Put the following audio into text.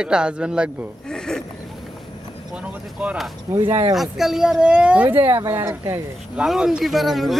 একটা হাজবেন্ড লাগবো। অনুভূতি করা। ওই যায় আজকাল ইয়ারে ওই যায় ভাই আরেকটা। লুঙ্গি।